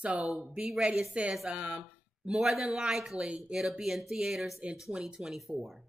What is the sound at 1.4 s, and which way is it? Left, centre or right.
Speech, right.